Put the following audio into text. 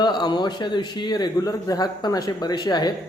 अमावस्या दिवशी रेग्युलर ग्राहक पण असे बरेचसे आहेत.